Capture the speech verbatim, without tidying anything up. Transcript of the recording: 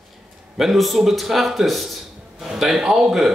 Wenn du es so betrachtest, dein Auge.